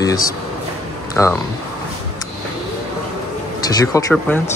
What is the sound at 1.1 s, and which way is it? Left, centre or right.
Speech, centre.